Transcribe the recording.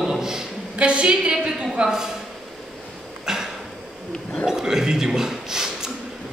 Кощей треплет ухо. Глохну я, видимо.